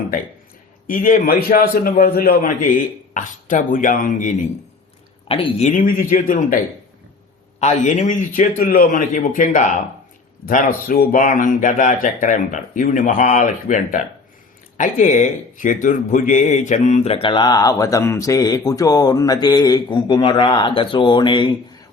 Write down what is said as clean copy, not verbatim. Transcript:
ఉంటాయి. ఇదే మహిషాసుర మర్దినిలో మనకి అష్టభుజాంగిని అంటే 8 చేతులు ఉంటాయి. ఆ 8 చేతుల్లో మనకి ముఖ్యంగా ధనస్సు, బాణం, గదా, చక్రం అంటారు. ఈవిని మహాలక్ష్మి అంటారు. అయితే చతుర్భుజే చంద్రకళావతంసే కుచోన్నతే కుంకుమరాగసోణే.